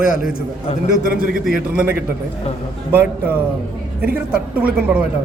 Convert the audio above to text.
ആലോചിച്ചത്. അതിന്റെ ഉത്തരം ശരിക്കും തിയേറ്ററിൽ തന്നെ കിട്ടട്ടെ. ബട്ട് എനിക്കൊരു തട്ടുപൊളിപ്പൻ പടമായിട്ടാണ്.